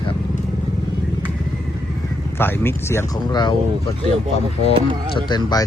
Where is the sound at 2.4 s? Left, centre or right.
Centre.